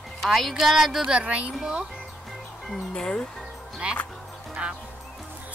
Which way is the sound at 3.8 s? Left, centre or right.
Right.